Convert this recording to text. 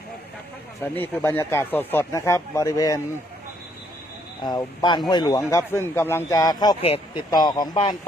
และนี่คือบรรยากาศสดๆนะครับ บริเวณ บ้านห้วยหลวงครับ ซึ่งกำลังจะเข้าเขตติดต่อของบ้าน